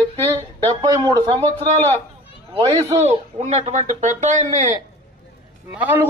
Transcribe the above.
వ్యక్తి 73 సంవత్సరాల వయసు ఉన్నటువంటి పెద్ద ఆయన్ని 4